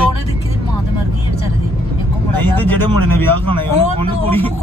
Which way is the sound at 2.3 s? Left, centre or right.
Centre.